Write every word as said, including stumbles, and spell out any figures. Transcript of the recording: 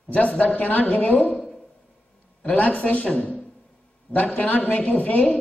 Just that cannot give you relaxation. That cannot make you feel.